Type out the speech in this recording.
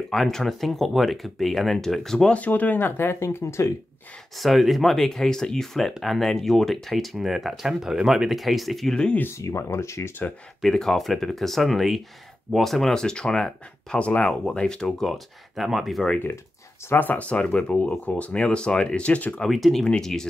I'm trying to think what word it could be and then do it. Because whilst you're doing that, they're thinking too. So it might be a case that you flip and then you're dictating that tempo. It might be the case if you lose, you might want to choose to be the card flipper because suddenly, whilst everyone else is trying to puzzle out what they've still got, that might be very good. So that's that side of Wibbell, of course. And the other side is just, we didn't even need to use